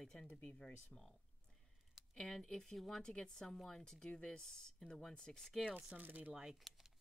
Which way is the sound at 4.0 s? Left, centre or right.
Left.